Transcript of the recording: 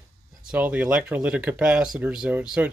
That's all the electrolytic capacitors. So it